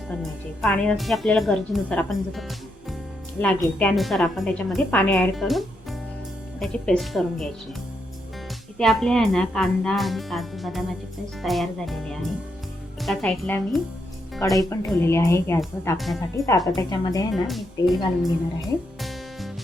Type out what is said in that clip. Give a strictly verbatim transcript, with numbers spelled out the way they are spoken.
बनवायचे. पाणी जसे आपल्याला गरजेनुसार, आपण जसं लागेल त्यानुसार आपण त्याच्यामध्ये पाणी ॲड करून त्याची पेस्ट करून घ्यायची. इथे आपले आहे ना कांदा आणि काजू बदामाची पेस्ट तयार झालेली आहे. एका साईडला मी कढई पण ठेवलेली आहे गॅसवर तापण्यासाठी. तर आता त्याच्यामध्ये आहे ना मी तेल घालून घेणार आहे.